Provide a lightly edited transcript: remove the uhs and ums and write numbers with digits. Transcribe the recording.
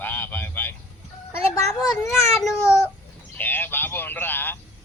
Bye bye. అరే బాబు, ఉండరా నువ్వు? ఏ బాబు, ఉండరా.